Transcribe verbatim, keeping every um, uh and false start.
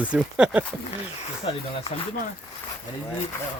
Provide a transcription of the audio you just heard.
C'est ça, elle est dans la salle de bain. Allez-y.